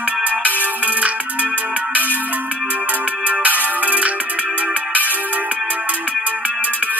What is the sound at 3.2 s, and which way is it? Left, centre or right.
Music, right.